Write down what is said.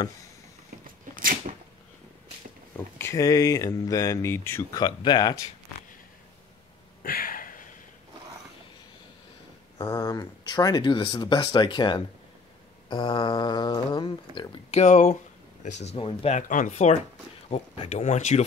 Okay, and then need to cut that. Trying to do this the best I can. There we go. This is going back on the floor. Oh, I don't want you to